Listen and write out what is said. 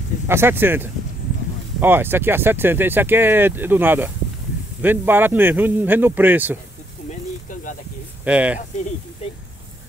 A 700. Ó, isso aqui é a 700. Isso aqui é do nada. Vende barato mesmo, vende no preço. É tudo comendo e cangado aqui. É. Assim, não tem.